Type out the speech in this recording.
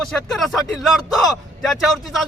शेतकऱ्यासाठी लढतो त्याच्यावरतीच आज.